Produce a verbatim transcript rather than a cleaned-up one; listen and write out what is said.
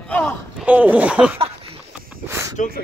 Oh.